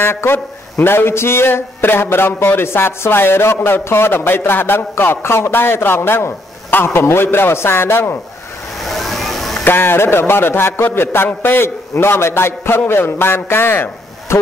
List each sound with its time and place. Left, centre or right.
0.0 s speech: left
8.8 s vehicle: centre
9.7 s speech: left